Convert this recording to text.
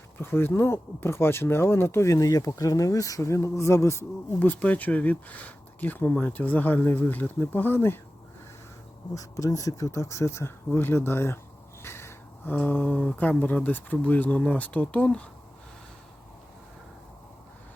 Ну, прихвачений, але на то він і є покривний лист, що він убезпечує від таких моментів. Загальний вигляд непоганий. Ось, в принципі, так все це виглядає. Камера десь приблизно на 100 тонн.